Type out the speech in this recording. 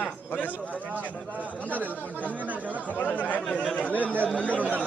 Okay sir. లేదు, ముందర ఉండాలి.